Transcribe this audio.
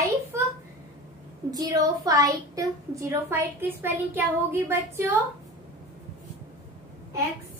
Xerophyte. Xerophyte की spelling क्या होगी बच्चों? X।